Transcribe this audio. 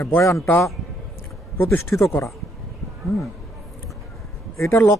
বয়ানটা প্রতিষ্ঠিত করা। এটার লক্ষ্য।